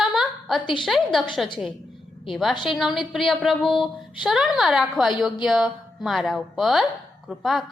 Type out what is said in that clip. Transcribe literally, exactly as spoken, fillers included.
અતિશય દક્ષ છે. એવા શ્રી નવનીત પ્રિય પ્રભુ, શરણમાં રાખવા યોગ્ય, મારા ઉપર કૃપા.